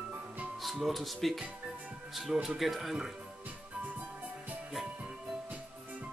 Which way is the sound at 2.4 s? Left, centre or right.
Centre.